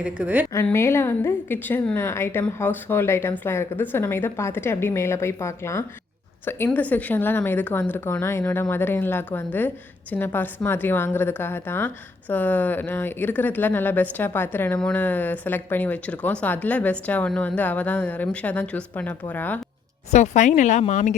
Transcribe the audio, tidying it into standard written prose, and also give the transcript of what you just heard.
இருக்குது. அண்ட் மேலே வந்து kitchen item, house hold ஐட்டம்ஸ்லாம் இருக்குது. ஸோ நம்ம இதை பார்த்துட்டு அப்படியே மேலே போய் பார்க்கலாம். ஸோ இந்த செக்ஷனில் நம்ம எதுக்கு வந்திருக்கோம்னா, என்னோடய மதர் இன்லாக்கு வந்து சின்ன பர்ஸ் மாதிரி வாங்குறதுக்காக தான். ஸோ நான் இருக்கிறதுல நல்லா பெஸ்ட்டாக பார்த்து ரெண்டு மூணு செலக்ட் பண்ணி வச்சுருக்கோம். ஸோ அதில் பெஸ்ட்டாக ஒன்று வந்து அவள் தான், ரிம்ஷா தான் சூஸ் பண்ண போகிறா. ஸோ ஃபைனலாக மாமிக்கு.